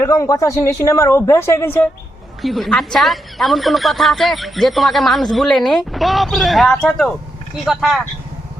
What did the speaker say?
এরকম কথা শুনে শুনে আমার অভ্যাস হয়ে গেছে। আচ্ছা, এমন কোনো কথা আছে যে তোমাকে মানুষ বলেনি? হ্যাঁ, আছে তো। কি কথা?